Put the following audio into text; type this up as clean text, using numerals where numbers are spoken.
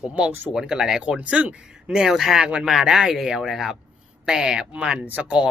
ผมมองสวนกันหลาย ๆ คน ซึ่งแนวทางมันมาได้แล้วนะครับ แต่มันสกอร์